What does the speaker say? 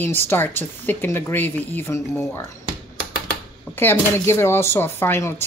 Start to thicken the gravy even more. Okay, I'm going to give it also a final